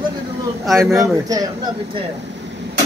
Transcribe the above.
Look at the little I remember. Nubby tail, nubby tail.